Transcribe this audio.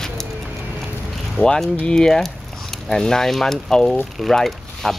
1 year and 9 months old, right.